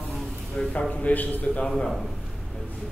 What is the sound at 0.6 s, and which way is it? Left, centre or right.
Speech, centre.